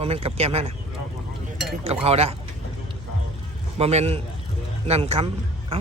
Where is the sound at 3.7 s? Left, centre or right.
Centre.